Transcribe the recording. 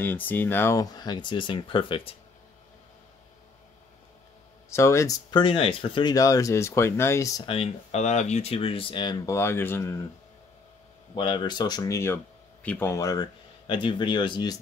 You can see now, I can see this thing perfect. So it's pretty nice. For $30, it is quite nice. I mean, a lot of YouTubers and bloggers and whatever, social media people and whatever, that do videos use